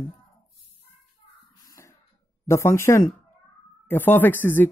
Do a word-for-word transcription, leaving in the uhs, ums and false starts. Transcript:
The function f of x is equal.